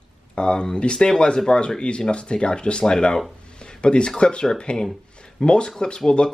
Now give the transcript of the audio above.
These stabilizer bars are easy enough to take out, you just slide it out. But these clips are a pain. Most clips will look